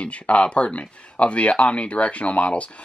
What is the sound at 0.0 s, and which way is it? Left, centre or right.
Speech, left.